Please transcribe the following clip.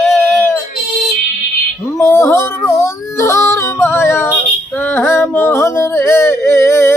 মোহর বন্ধুর মায়া তেমন রে।